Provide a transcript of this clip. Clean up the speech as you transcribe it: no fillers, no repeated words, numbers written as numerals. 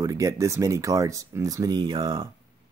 To get this many cards and this many.